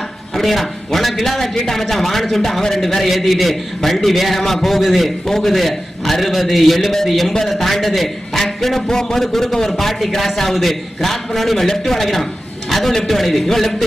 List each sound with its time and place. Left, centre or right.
0.4 s a man's voice: centre